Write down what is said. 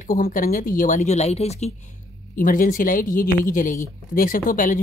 को हम करेंगे तो ये वाली जो लाइट है इसकी इमरजेंसी लाइट, ये जो है कि जलेगी। तो देख सकते हो पहले जो।